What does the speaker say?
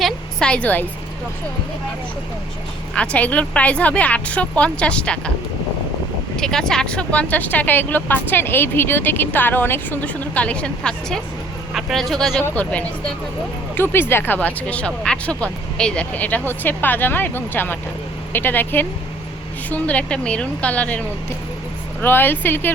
Size wise. আচ্ছা, এগুলোর price হবে 850 টাকা। ঠিক আছে, 850 টাকা এগুলো পাচ্ছেন। এই ভিডিওতে কিন্তু আরও অনেক সুন্দর সুন্দর কালেকশন থাকছে, আপনারা যোগাযোগ করবেন। টু পিস দেখাবো আজকে সব 850। এই দেখেন, এটা হচ্ছে পাজামা এবং জামাটা। এটা দেখেন সুন্দর একটা মেরুন কালারের মধ্যে রয়্যাল সিল্কের।